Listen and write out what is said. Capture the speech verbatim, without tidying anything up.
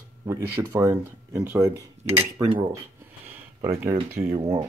What you should find inside your spring rolls, but I guarantee you won't.